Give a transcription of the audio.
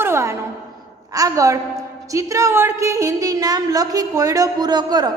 પૂરવાનો. આગળ, ચિત્ર ઓળખી હિન્દી નામ લખી કોયડો પૂરો કરો.